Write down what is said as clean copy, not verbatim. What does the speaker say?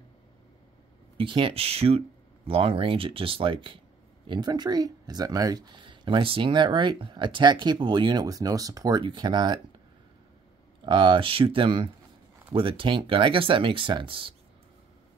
You can't shoot long range at just like infantry? Is that am I seeing that right? Attack capable unit with no support, you cannot shoot them with a tank gun. I guess that makes sense.